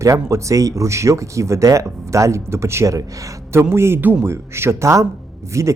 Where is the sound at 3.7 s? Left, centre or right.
Right.